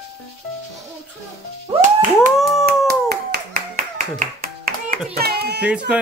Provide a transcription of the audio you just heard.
생일 축하해. 생일 축하해.